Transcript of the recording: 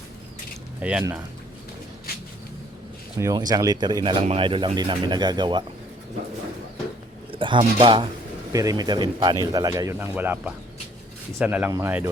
Ayan na. Yung isang liter in na lang mga idol ang di namin nagagawa. Hamba, perimeter in panel talaga yun ang wala pa. Isa na lang mga idol.